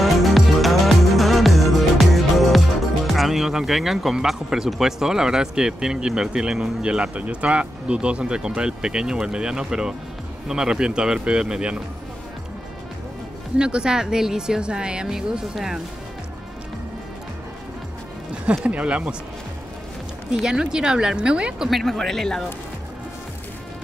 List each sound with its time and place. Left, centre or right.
0.0 s music: centre
3.1 s speech: centre
13.6 s speech: centre
18.5 s speech: right
20.4 s speech: centre
21.6 s speech: centre